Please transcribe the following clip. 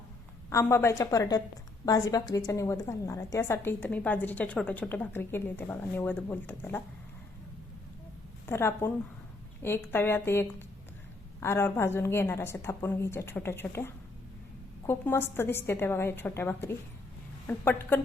अंबाबाईच्या परड्यात भाजी भाकरीचा निवद घालणार आहे. त्यासाठी इथं मी बाजरीच्या छोट्या छोट्या भाकरी केली होत्या बघा, निवद बोलतं त्याला. तर आपण एक तव्यात एक आरावर भाजून घेणार, अशा थापून घ्यायच्या छोट्या छोट्या. खूप मस्त दिसते त्या बघा ह्या छोट्या भाकरी आणि पटकन.